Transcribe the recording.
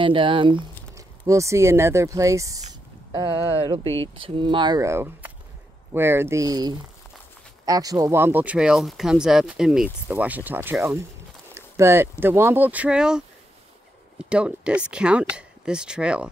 And we'll see another place. It'll be tomorrow where the actual Wambuul Trail comes up and meets the Ouachita Trail. But the Wambuul Trail, don't discount this trail.